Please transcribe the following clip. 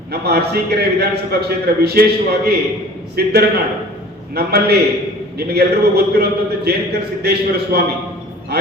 ನಮ್ಮ ಅರಸೀಕೆರೆ ವಿಧಾನಸಭಾ ಕ್ಷೇತ್ರ ವಿಶೇಷವಾಗಿ ಸಿದ್ದರನಾಡು. ನಮ್ಮಲ್ಲಿ ನಿಮಗೆಲ್ರಿಗೂ ಗೊತ್ತಿರುವಂತದ್ದು ಜೇನುಕಲ್ ಸಿದ್ದೇಶ್ವರ ಸ್ವಾಮಿ.